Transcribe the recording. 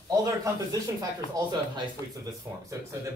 All their composition factors also have highest weights of this form. So the